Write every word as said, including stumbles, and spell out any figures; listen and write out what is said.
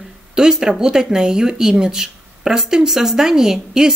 то есть работать на ее имидж. Простым в создании и